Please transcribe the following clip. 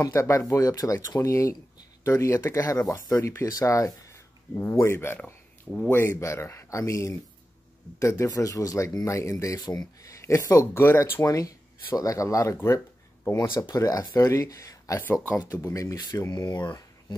Pumped that bad boy up to like 28, 30. I think I had about 30 PSI. Way better. Way better. I mean, the difference was like night and day from, it felt good at 20. Felt like a lot of grip. But once I put it at 30, I felt comfortable. It made me feel more